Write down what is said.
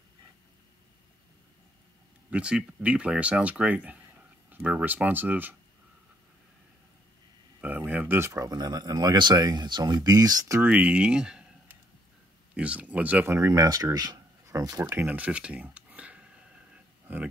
Good CD player, sounds great. Very responsive. But we have this problem in it. And like I say, it's only these three, these Led Zeppelin remasters from 14 and 15 that